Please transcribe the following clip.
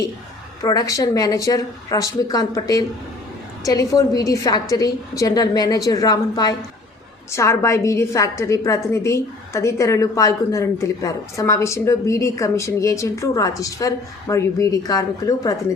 Production manager Rashmikant Patel, telephone beedi factory general manager Raman Bhai, Charbhai beedi factory ప్రతినిధి తదితరులు పాల్గొన్నారని తెలిపారు. సమావేశంలో beedi commission ఏజెంట్లు రాజేశ్వర్ మరియు బీడీ కార్మికులు ప్రతినిధులు.